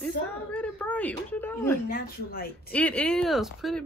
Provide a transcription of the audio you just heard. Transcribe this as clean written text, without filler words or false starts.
It's already bright. What you doing? You need natural light. It is. Put it.